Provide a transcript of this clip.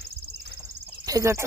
Phega.